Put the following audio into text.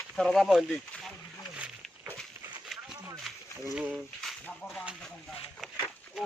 Sara jabo indi.